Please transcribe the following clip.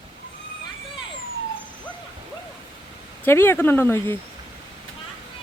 ചെവി കേൾക്കുന്നുണ്ടോ നോക്കി.